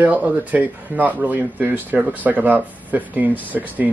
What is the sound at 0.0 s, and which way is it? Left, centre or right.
Speech, centre.